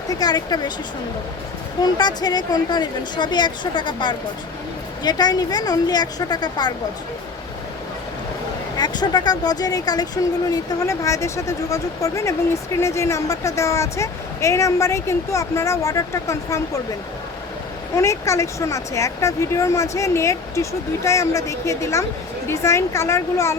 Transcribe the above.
থেকে আরেকটা বেশি সুন্দর। কোনটা ছেড়ে কোনটা নেবেন, সবই 100 টাকা পার গজ। যেটাই নেবেন অনলি 100 টাকা পার গজ। 100 টাকা গজের এই কালেকশনগুলো নিতে হলে ভাইদের সাথে যোগাযোগ করবেন এবং স্ক্রিনে যে নাম্বারটা দেওয়া আছে এই নাম্বারেই কিন্তু আপনারা অর্ডারটা কনফার্ম করবেন। অনেক কালেকশন আছে, একটা ভিডিওর মাঝে নেট টিস্যু দুইটাই আমরা দেখিয়ে দিলাম। ডিজাইন কালারগুলো।